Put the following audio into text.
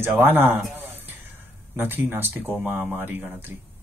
જવાના. નથી નાસ્તિકોમાં અમારી ગણતરી.